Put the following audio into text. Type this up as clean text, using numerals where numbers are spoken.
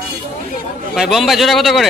ভাই বোম্বাই জোড়া কত করে?